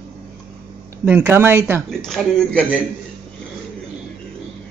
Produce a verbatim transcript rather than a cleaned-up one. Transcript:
בן כמה היית? התחלנו להתגדל.